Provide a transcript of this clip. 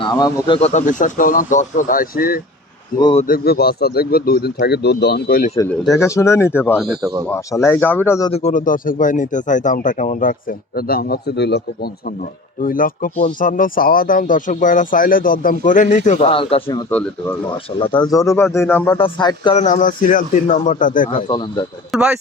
আমার মুখের কথা বিশ্বাস করো না, দর্শক আইসি গরু দেখবে, বাচ্চা দেখবে, 2 দিন থাকে দুধ দহন করলে সে দেখে শুনে নিতে পারবে। নিতে পারবে। মাশাআল্লাহ, এই গাভীটা যদি কোনো দর্শক ভাই নিতে চায় দামটা কেমন রাখছেন? এর দাম হচ্ছে 2,55,000। 2,55,000 চাওয়া দাম, দর্শক ভাইরা চাইলে দরদাম করে নিতে পারবে। হালকা সীমিত নিতে পারবে। মাশাআল্লাহ, তাহলে জরুর ভাই 2 নাম্বারটা সাইড করেন, আমরা সিরিয়াল 3 নাম্বারটা দেখাই। হ্যাঁ, চলেন দেখাই। ভাই।